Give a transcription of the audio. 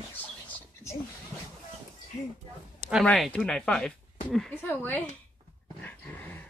I'm right, 295. You said what?